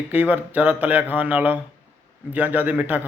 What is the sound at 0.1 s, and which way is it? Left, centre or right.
Speech, right.